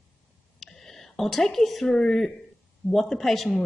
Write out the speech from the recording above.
I'll take you through what the patient will